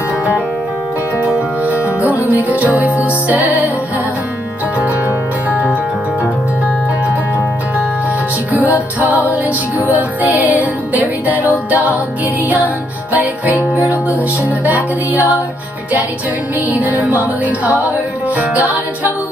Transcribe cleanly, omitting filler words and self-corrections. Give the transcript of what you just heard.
I'm gonna make a joyful sound. She grew up tall and she grew up thin, buried that old dog Gideon by a crepe myrtle bush in the back of the yard. Her daddy turned mean and her mama leaned hard. Got in trouble.